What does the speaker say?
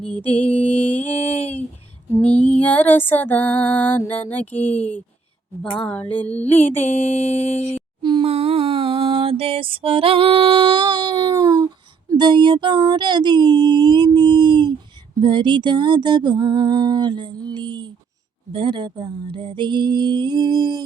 ನೀ ಅರಸದ ನನಗೆ ಬಾಳೆಲ್ಲಿದೆ? ಮಾದೇಶ್ವರ ದಯಬಾರದೇನೆ, ಬರಿದಾದ ಬಾಳಲ್ಲಿ ಬರಬಾರದೆ.